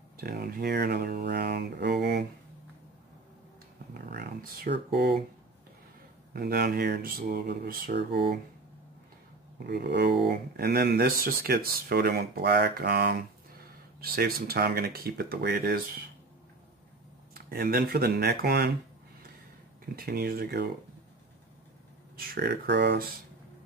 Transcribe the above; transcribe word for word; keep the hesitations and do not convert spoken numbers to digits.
Down here, another round oval, another round circle, and down here, just a little bit of a circle, a little bit of oval, and then this just gets filled in with black. Um, to save some time, I'm gonna keep it the way it is. And then for the neckline, continues to go straight across.